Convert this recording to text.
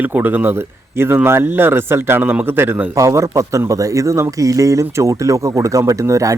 കൊടുക്കുന്നത്. ഇത് നല്ല റിസൾട്ടാണ് നമുക്ക് തരുന്നത്. പവർ 19 ഇത് നമുക്ക് ഇലയിലും ചോട്ടിലും ഒക്കെ കൊടുക്കാൻ പറ്റുന്ന ഒരു